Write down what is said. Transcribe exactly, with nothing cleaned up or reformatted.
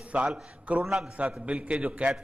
साल कोरोना के साथ मिलकर जो कैद।